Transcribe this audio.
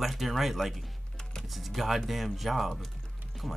Left and right like it's its goddamn job. Come on.